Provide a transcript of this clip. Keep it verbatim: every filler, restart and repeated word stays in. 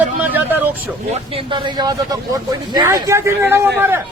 માં જતા રોકશો. કોર્ટની અંદર નહીં જવા દો તો કોર્ટ કોઈની ન્યાય ક્યાંથી મેળવવો મારે?